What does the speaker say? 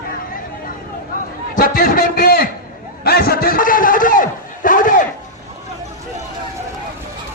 सतीश बेंद्रे, सतीश, जाऊ दे, जाऊ दे.